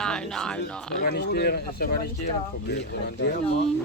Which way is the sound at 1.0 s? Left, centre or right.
Left.